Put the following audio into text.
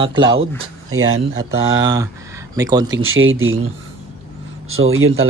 Cloud, ayan, at may konting shading. So yun talaga.